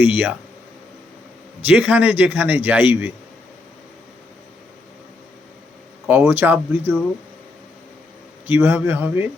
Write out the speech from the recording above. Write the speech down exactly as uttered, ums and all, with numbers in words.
লইয়া যেখানে যেখানে যাইবে। কবচাবৃত কিভাবে হবে?